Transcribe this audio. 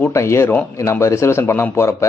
கூட்டம் ஏறும் நம்ம ரிசர்வேஷன் பண்ணாமல் போகிறப்ப.